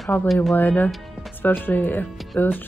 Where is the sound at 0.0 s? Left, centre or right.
Centre.